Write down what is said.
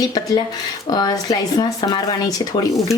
પતલા સ્લાઇસમાં સમારવાની છે, થોડી ઊભી.